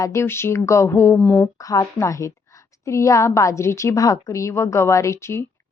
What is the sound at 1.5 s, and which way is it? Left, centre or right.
A woman's voice, left.